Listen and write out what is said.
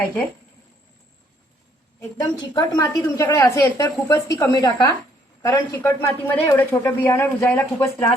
पाहिजे. एकदम चिकट माती तुमच्याकडे असेल तर खूपच ती कमी टाका, कारण चिकट मातीमध्ये एवढं छोटं बियाणं रुजायला खूपच त्रास.